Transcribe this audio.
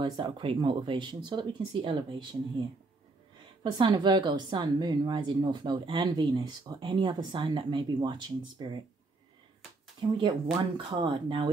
Words that will create motivation so that we can see elevation here. For sign of Virgo, Sun, Moon, Rising, North Node, and Venus, or any other sign that may be watching, Spirit. Can we get one card now?